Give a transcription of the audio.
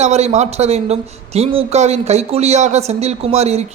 அவரை மாற்ற வேண்டும்? திமுகவின் கைக்கூலியாக செந்தில்குமார்.